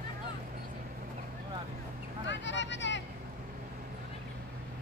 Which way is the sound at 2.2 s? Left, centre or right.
Left.